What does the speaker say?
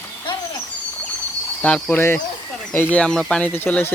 তারপরে এই যে আমরা পানিতে চলে এসেছি।